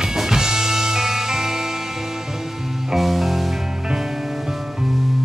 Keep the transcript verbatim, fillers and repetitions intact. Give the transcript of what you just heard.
(no speech)